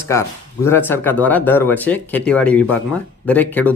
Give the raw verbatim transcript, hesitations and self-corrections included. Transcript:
નમસ્કાર. ગુજરાત સરકાર દ્વારા દર વર્ષે ખેતીવાડી વિભાગમાં દરેક ખેડૂત.